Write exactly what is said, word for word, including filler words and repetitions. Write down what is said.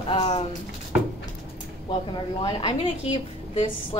Um, welcome everyone. I'm gonna keep this slide.